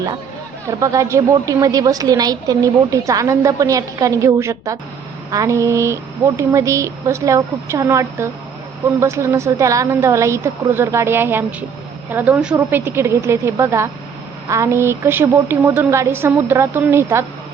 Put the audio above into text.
तर बघा, जे बोटीमध्ये बसले नाहीत त्यांनी बोटीचा आनंद पण या ठिकाणी घेऊ शकतात. आणि बोटीमध्ये बसल्यावर खूप छान वाटतं. कोण बसलं नसेल त्याला आनंद व्हायला. इथं क्रुझर गाडी आहे आमची, त्याला 200 रुपये तिकीट घेतलेत हे बघा. आणि कशी बोटीमधून गाडी समुद्रातून नेतात.